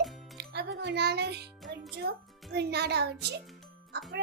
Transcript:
அப்புறம் கொஞ்ச நாள் கொஞ்சம் கொஞ்ச நேரம் வச்சு அப்புறம்.